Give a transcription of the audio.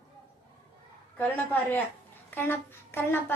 ಕರ್ಣಪಾರ್ಯ. ಕರ್ಣಪ.